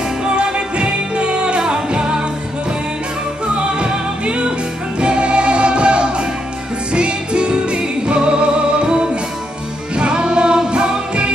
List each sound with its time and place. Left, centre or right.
0.4 s music: right
5.0 s music: right